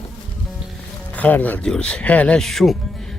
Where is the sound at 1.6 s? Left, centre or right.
Centre.